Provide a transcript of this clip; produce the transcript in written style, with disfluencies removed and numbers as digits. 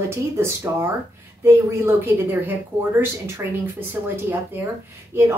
The Star. They relocated their headquarters and training facility up there. It